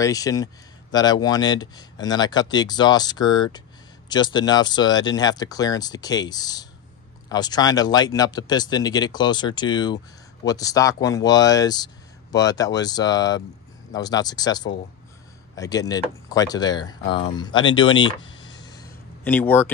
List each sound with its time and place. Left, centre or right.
0.0 s speech: centre
18.0 s a sound: centre
19.2 s speech: centre